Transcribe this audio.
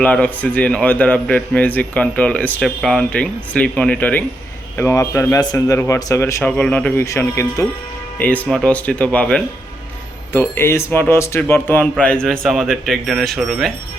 Blood oxygen, weather update, music control, step counting, sleep monitoring এবং আপনার Messenger, হোয়াটসঅ্যাপের সকল নোটিফিকেশন কিন্তু এই স্মার্ট ওয়াচটিতে পাবেন। তো এই স্মার্ট ওয়াচটির বর্তমান প্রাইস রয়েছে আমাদের টেকডেনের শোরুমে।